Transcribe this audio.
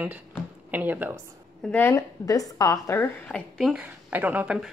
Any of those. And then this author, I don't know if I'm